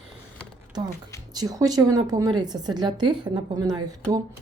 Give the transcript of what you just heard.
Так, чи хоче вона помиритися? Це для тих, напоминаю, хто.